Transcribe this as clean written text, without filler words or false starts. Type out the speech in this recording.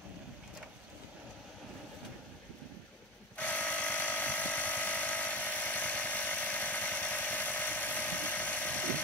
(no speech)